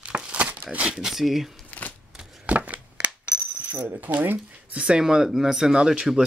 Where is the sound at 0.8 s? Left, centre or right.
Centre.